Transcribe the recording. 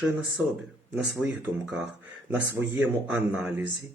На собі, на своїх думках, на своєму аналізі.